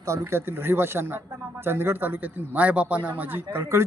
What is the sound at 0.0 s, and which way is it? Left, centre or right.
A man's voice, right.